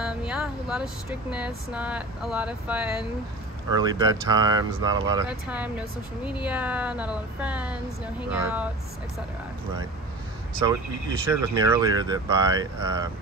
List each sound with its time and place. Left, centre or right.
0.0 s vehicle: centre
1.3 s a woman's voice: centre
3.7 s speech: centre
5.3 s a woman's voice: centre
10.7 s speech: centre